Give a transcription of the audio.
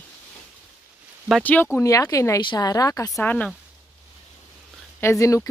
But hiyo kuni yake inaisha haraka sana. As in.